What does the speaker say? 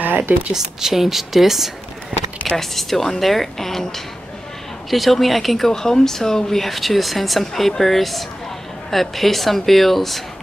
They just changed this. The cast is still on there, and they told me I can go home, so we have to sign some papers, pay some bills.